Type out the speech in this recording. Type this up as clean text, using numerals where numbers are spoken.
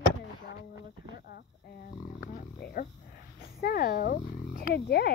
Because y'all will look her up and that's not fair. So, today.